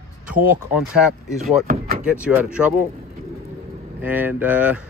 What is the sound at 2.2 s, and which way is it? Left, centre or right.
Speech, centre.